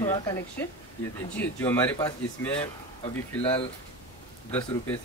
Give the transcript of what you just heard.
थोड़ा कलेक्शन। ये देखिए जो हमारे पास इसमें अभी फिलहाल 10 रुपए।